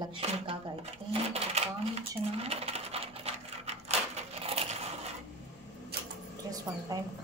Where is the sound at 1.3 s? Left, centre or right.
Right.